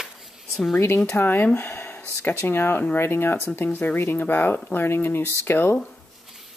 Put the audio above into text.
Some reading time, sketching out and writing out some things they're reading about, learning a new skill.